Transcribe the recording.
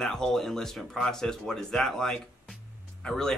That whole enlistment process, what is that like? I really